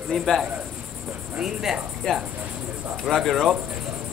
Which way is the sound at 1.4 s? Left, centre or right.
Centre.